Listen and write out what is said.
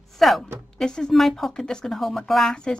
So this is my pocket that's going to hold my glasses.